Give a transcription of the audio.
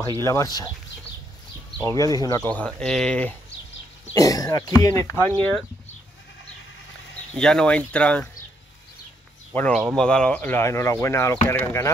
A seguir la marcha. Os voy a decir una cosa. Aquí en España ya no entran. Bueno, le vamos a dar la enhorabuena a los que hayan ganado.